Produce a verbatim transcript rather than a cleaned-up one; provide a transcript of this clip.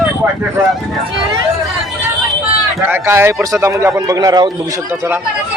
काय काय आहे प्रसादामध्ये आपण बघणार आहोत, बघू शकता. चला.